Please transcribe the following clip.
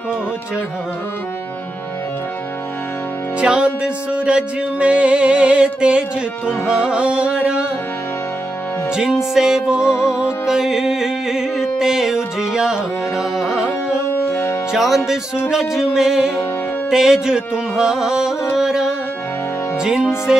को चढ़ाऊं। चांद सूरज में तेज तुम्हारा, जिनसे वो करते उजियारा। चांद सूरज में तेज तुम्हारा, जिनसे।